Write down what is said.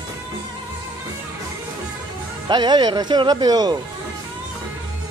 Dale, dale, reacciona rápido.